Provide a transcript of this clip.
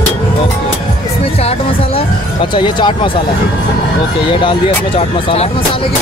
Okay. इसमें चाट मसाला। अच्छा, ये चाट मसाला है। ओके, ये डाल दिया इसमें चाट मसाला। चाट मसाले की।